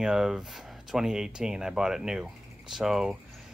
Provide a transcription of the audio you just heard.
Of 2018, I bought it new. So.